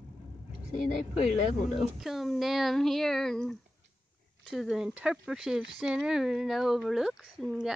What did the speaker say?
See, they're pretty level though. You come down here and to the interpretive center and it overlooks, and got